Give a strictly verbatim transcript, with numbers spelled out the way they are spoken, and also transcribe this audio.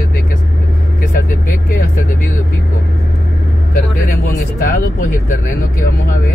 Desde Quezaltepeque hasta el desvío de Pico. Carretera en buen estado, pues, y el terreno que vamos a ver.